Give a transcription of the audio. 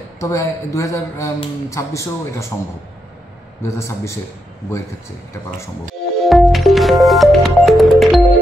তবে 2026-এও এটা সম্ভব, 2026-এর বইয়ের ক্ষেত্রে এটা করা সম্ভব।